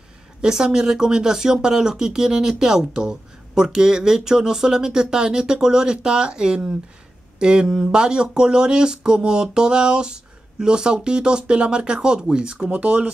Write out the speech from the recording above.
Esa es mi recomendación para los que quieren este auto, porque de hecho no solamente está en este color, está en varios colores, como todos los autitos de la marca Hot Wheels, como todos los